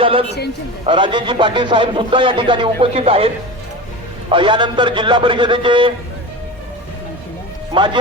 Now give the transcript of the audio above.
राजेशजी पाटील साहेब सुद्धा या ठिकाणी उपस्थित आहेत. यानंतर जिल्हा परिषदेचे माजी.